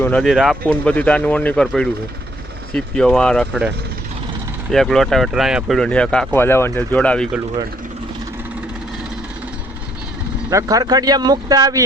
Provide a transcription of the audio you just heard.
નદી રાપું ને બધું તાની ઓની પર પડ્યું છે. સીપીઓ વાં રખડે, એક લોટાવેટર અહીંયા પડ્યું ને એક આંકવા જવાનું છે, જોડાવી ગયેલું છે. ખરખડિયા મુકતા આવી.